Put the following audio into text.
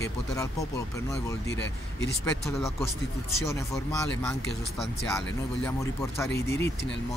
Potere al popolo per noi vuol dire il rispetto della Costituzione formale ma anche sostanziale. Noi vogliamo riportare i diritti nel mondo.